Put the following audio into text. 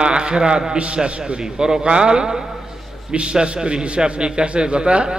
আখিরাত বিশ্বাস করি, পরকাল বিশ্বাস করি, হিসাব নিকাশের কথা।